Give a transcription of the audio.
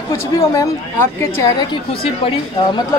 कुछ भी हो मैम, आपके चेहरे की खुशी बड़ी मतलब।